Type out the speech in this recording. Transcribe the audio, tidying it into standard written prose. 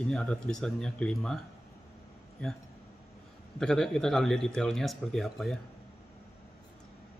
Ini ada tulisannya Klima ya. Kita akan lihat detailnya seperti apa ya.